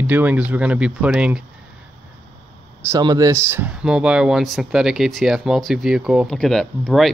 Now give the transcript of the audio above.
Doing is we're going to be putting some of this Mobileone synthetic ATF multi-vehicle. Look at that bright